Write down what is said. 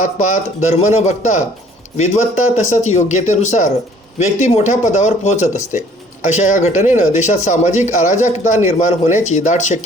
जातपात, धर्म न बघता विद्वत्ता तसंच योग्यतेनुसार व्यक्ती मोठ्या पदावर पोहोचत असते. अशा या घटनेनं देशात सामाजिक अराजकता निर्माण होण्याची दाट शक्यता.